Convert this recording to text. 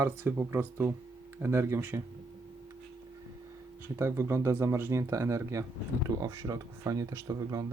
Warstwy po prostu energią się. Czyli tak wygląda zamarznięta energia. I tu o w środku fajnie też to wygląda.